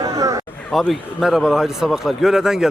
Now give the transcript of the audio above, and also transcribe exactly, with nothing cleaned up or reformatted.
Abi merhabalar, hayırlı sabahlar. Göle'den geldim.